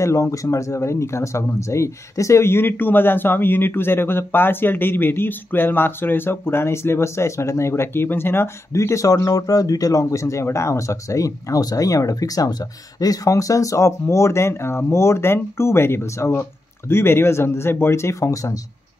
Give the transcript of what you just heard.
Long क्वेसनबाट चाहिँ तपाईँले निकाल्न सक्नुहुन्छ है। त्यसै यो युनिट 2मा जान्छौँ हामी। युनिट 2 चाहिँ रहेको छ पार्सियल डेरिभेटिभ्स, 12 मार्क्सको रहेछ, पुरानै सिलेबस छ, यसमा नयाँ कुरा केही पनि छैन। दुईटै सर्ट नोट र दुईटै लङ क्वेसन चाहिँ यहाँबाट आउन सक्छ है, आउँछ है, यहाँबाट फिक्स आउँछ। This functions of more than two variables। अब दुई भेरिएबल्सभन्दा चाहिँ बढी चाहिँ फङ्सन्स।